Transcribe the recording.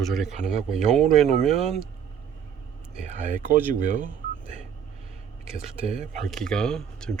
조절이 가능하고 0으로 해놓으면 네, 아예 꺼지고요. 네, 이렇게 했을 때 밝기가 좀.